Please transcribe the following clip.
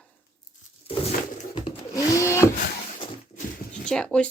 І ще ось.